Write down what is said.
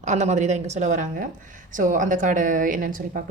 அந்த மாதிரி தான் இங்கே சொல்ல வராங்க. ஸோ அந்த கார்டு என்னன்னு சொல்லி பார்க்கலாம்.